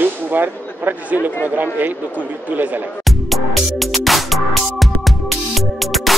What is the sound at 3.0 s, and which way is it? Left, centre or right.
Music, centre.